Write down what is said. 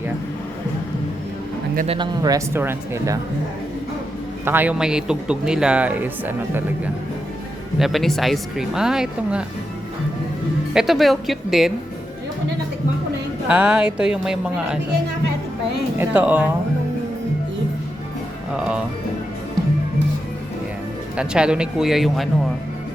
Ang ganda ng restaurant nila. Saka yung may tugtog nila is ano talaga. Lebanese ice cream. Ah, ito nga. Ito ba yung cute din? Ayoko na, natikman ko na yung Ah, ito yung may mga ano. Bigay nga kay Ate Peng. Ito, oh. Nung Eid. Oo. Yan. Tansyado ni Kuya yung ano ah.